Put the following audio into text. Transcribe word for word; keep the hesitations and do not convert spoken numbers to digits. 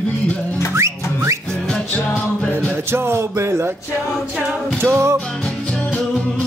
Bella ciao, bella ciao, ciao, ciao.